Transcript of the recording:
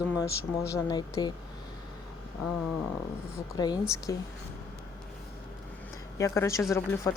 Думаю, що можна знайти в українській. Я, коротше, зроблю фото.